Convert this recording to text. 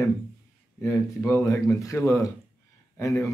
Yeah, Tibol Hegman Tchila, and they were.